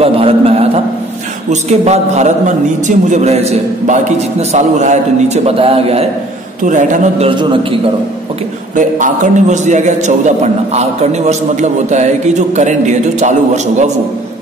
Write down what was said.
भारत में आया था। उसके बाद भारत में नीचे मुजब रहे છે, बाकी जितने साल वो रहा है तो नीचे बताया गया है, तो રહેઠાણનો દરજ્જો નક્કી કરો। ओके, और आकरणी वर्ष दिया गया 14 पन्ना। आकरणी वर्ष मतलब होता है कि जो करंट ईयर, जो चालू वर्ष होगा वो।